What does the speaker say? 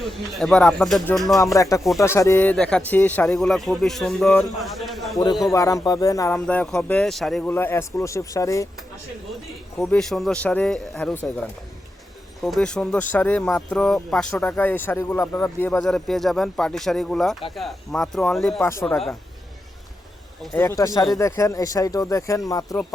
এবার আপনাদের জন্য আমরা একটা কোটা শাড়ি দেখাচ্ছি। শাড়িগুলো খুবই সুন্দর, পরে খুব আরাম পাবেন, আরামদায়ক হবে শাড়িগুলো। এক্সক্লুসিভ শাড়ি, খুবই সুন্দর শাড়ি। হ্যাঁ, করেন। খুবই সুন্দর শাড়ি, মাত্র 500 টাকা। এই শাড়িগুলো আপনারা বিয়ে বাজারে পেয়ে যাবেন। পার্টি শাড়িগুলো মাত্র অনলি 500 টাকা। এই একটা শাড়ি দেখেন, এই শাড়িটাও দেখেন, মাত্র।